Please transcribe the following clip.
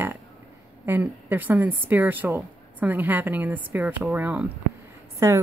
And there's something spiritual, something happening in the spiritual realm. So